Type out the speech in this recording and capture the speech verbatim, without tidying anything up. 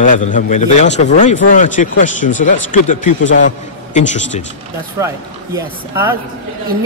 eleven, haven't we? They ask a great variety of questions, so that's good that pupils are interested. That's right, yes. Uh, in